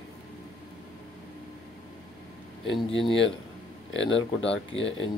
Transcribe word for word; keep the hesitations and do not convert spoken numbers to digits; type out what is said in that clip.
Engineer एनर को dark किया है।